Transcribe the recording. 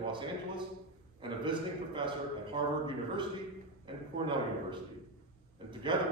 Los Angeles and a visiting professor at Harvard University and Cornell University. And together